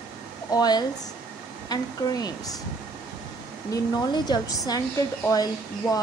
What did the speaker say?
Oils and creams. The knowledge of scented oil was